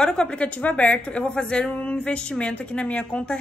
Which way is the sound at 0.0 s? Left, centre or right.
Centre.